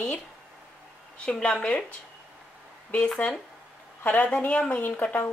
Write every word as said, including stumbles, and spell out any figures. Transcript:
पनीर, शिमला मिर्च, बेसन, हरा धनिया महीन कटा हुआ।